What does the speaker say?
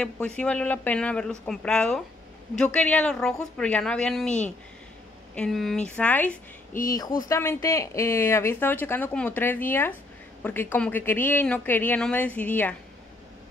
Pues sí valió la pena haberlos comprado. Yo quería los rojos, pero ya no había en mi size. Y justamente había estado checando como 3 días, porque como que quería y no quería, no me decidía.